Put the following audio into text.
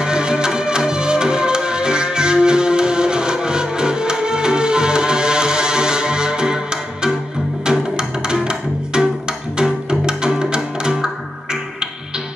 (no speech)